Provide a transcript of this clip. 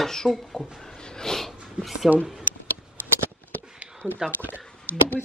Шубку. И все. Вот так вот.